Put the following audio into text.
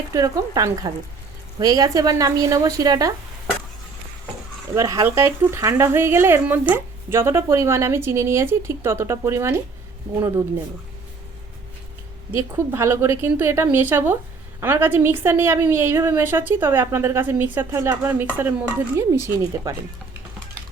একটু এরকম টান খাবে। হয়ে গেছে, এবার নামিয়ে নেবো শিরাটা। এবার হালকা একটু ঠান্ডা হয়ে গেলে এর মধ্যে যতটা পরিমাণে আমি চিনি নিয়েছি ঠিক ততটা পরিমাণে গুঁড়ো দুধ নেব। দিয়ে খুব ভালো করে কিন্তু এটা মেশাবো। আমার কাছে মিক্সার নেই, আমি এইভাবে মেশাচ্ছি, তবে আপনাদের কাছে মিক্সার থাকলে আপনারা মিক্সারের মধ্যে দিয়ে মিশিয়ে নিতে পারেন।